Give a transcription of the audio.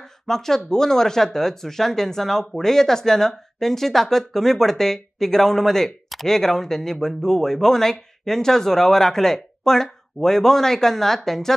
मागच्या 2 वर्षातच सुशांत यांचं नाव पुढे येत असल्यानं त्यांची ताकद कमी पडते ती ग्राउंडमध्ये. हे ग्राउंड त्यांनी बंधू वैभव नाईक यांच्या जोरावर राखलंय. पण वैभव नाईकांना त्यांच्या